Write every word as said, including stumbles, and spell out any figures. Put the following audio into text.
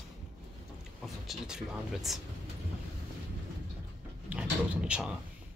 Of the three hundreds I brought on the channel.